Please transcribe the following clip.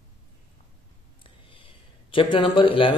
Chapter number 11.